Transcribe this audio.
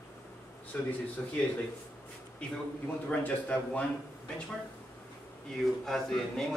So here is like, if you want to run just that one benchmark, you pass the name of